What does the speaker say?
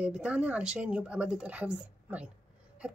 بتاعنا علشان يبقى مادة الحفظ معانا.